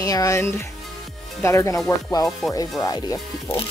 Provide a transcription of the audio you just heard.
and that are going to work well for a variety of people.